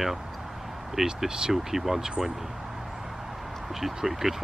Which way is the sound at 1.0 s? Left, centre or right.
Right.